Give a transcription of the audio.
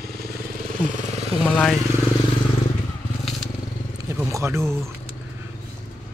พวงมาลัย เดี๋ยวผมขอดู